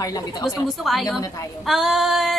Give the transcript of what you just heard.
Gustong gusto ko ayo. Muna tayo. Ah,